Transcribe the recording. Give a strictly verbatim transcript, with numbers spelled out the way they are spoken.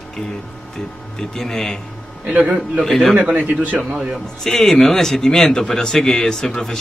Que te, te tiene... Es lo que, lo que te une con la institución, ¿no? Digamos. Sí, me une el sentimiento, pero sé que soy profesional.